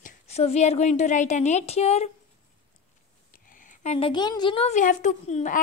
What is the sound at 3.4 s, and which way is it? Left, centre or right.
A woman's voice, left.